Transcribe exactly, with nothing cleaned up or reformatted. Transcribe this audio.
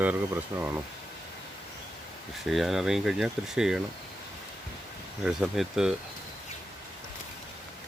പ്രശ്നമാണോ? കൃഷി ചെയ്യാൻ ഇറങ്ങിക്കഴിഞ്ഞാൽ കൃഷി ചെയ്യണം. മഴ സമയത്ത്.